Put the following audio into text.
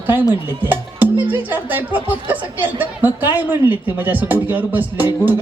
काय म्हणले ते? तुम्हीच विचारताय प्रपोज कसं केलं. मग काय म्हणले ते? म्हणजे असं गुडघ्यावर बसले, गुडघा.